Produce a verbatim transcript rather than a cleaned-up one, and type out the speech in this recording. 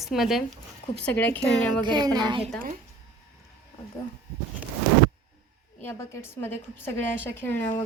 मध्ये खूप सगळ्या खेळण्या वगैरे पण आहेत. अगं, या बकेट्समध्ये खूप सगळ्या अशा खेळण्या.